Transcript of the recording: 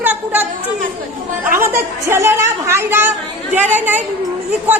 কুড়াচ্ছি, আমাদের ছেলেরা ভাইরা জেনে নেই।